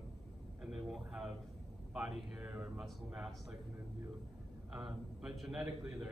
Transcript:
And they won't have body hair or muscle mass like men do. But genetically, they're